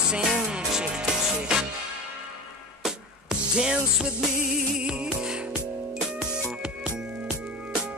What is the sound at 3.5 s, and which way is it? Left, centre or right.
Music, centre.